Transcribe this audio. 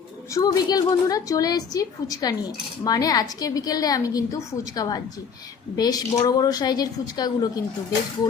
শুভ বিকেল বন্ধুরা, চলে এসেছি ফুচকা নিয়ে। মানে আজকে বিকেলে আমি কিন্তু ফুচকা ভাজছি। বেশ বড় বড় সাইজের ফুচকাগুলো কিন্তু বেশ গোল।